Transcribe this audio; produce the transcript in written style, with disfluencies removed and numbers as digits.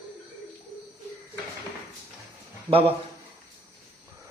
Baba.